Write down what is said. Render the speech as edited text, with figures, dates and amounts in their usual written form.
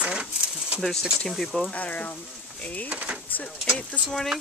There's 16 people. At around 8 this morning.